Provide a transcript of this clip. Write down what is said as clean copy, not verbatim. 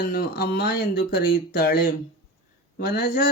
ಅಮ್ಮ ಎಂದು ಕರೆಯುತ್ತಾಳೆ. ವನಜ.